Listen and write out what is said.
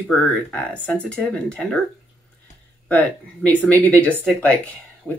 Super sensitive and tender. But so maybe they just stick like with